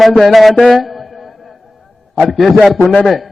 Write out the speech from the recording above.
అయినామంటే అది కేసీఆర్ పుణ్యమే.